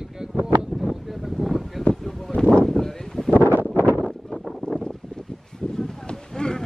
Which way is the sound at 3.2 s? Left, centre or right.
Left.